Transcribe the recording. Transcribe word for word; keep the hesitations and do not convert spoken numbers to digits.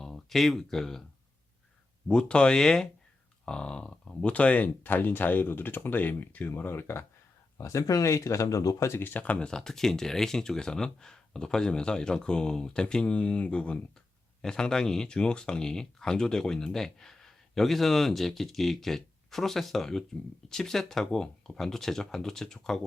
케이블 그 모터에 어, 모터에 달린 자이로들이 조금 더 예민, 그 뭐라 그럴까 어, sampling rate가 점점 높아지기 시작하면서 특히 이제 레이싱 쪽에서는 높아지면서 이런 그 damping 부분에 상당히 중요성이 강조되고 있는데, 여기서는 이제 이렇게, 이렇게 프로세서, 요 칩셋하고 그 반도체죠. 반도체 쪽하고.